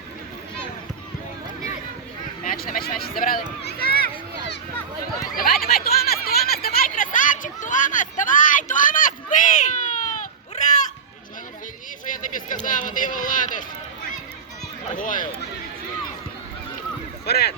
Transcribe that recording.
Мяч на мяч, мяч, забрали. Давай, давай, Томас, Томас, давай, красавчик, Томас, давай, Томас, бий! Ура! Сильніше, я тобі сказав, а ти його гладиш. Ногою. Вперед.